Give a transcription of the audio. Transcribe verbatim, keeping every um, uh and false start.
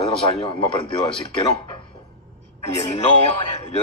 De los años hemos aprendido a decir que no. Y el no, yo